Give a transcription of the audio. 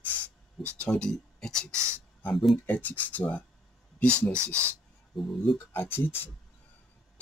We study ethics and bring ethics to our businesses. We will look at it.